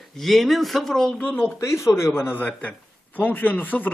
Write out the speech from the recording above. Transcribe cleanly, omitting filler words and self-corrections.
Y'nin 0 olduğu noktayı soruyor bana zaten. Fonksiyonun 0.